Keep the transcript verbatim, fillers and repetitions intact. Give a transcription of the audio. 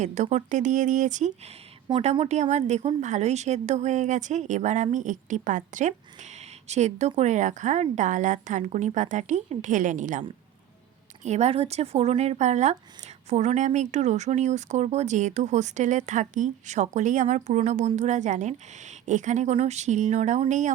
সেদ্ধ করতে দিয়ে দিয়েছি। মোটামুটি আমার দেখুন ভালোই সেদ্ধ হয়ে গেছে। এবার আমি একটি পাত্রে সেদ্ধ করে রাখা ডাল আর থানকুনি পাতাটি ঢেলে নিলাম। এবার হচ্ছে ফোড়নের পালা। ফোড়নে আমি একটু রসুন ইউজ করব, যেহেতু হোস্টেলে থাকি, সকলেই আমার পুরনো বন্ধুরা জানেন এখানে কোনো শিলনোড়াও নেই।